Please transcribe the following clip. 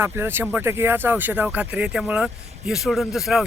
आपल्याला 100% याच औषधावर खात्री आहे, त्यामुळं हे सोडून दुसरं.